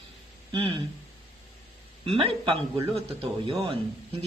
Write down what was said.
May panggulo, totoo yon. Hindi.